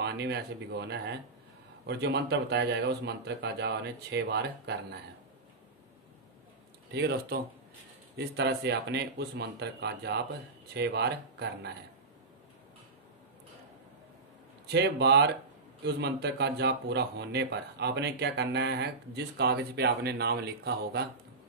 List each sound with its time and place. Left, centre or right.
0.0 s speech: right
6.9 s speech: right
14.7 s speech: right